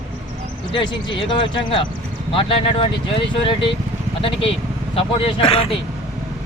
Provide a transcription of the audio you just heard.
ఉద్దేశించి ఏకపక్షంగా మాట్లాడినటువంటి జగదీశ్వర్ రెడ్డి, అతనికి సపోర్ట్ చేసినటువంటి.